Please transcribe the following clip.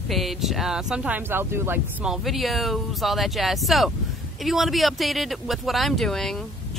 Page. Sometimes I'll do like small videos, all that jazz. So if you want to be updated with what I'm doing,